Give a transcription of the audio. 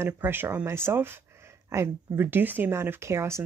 Of pressure on myself. I reduce the amount of chaos.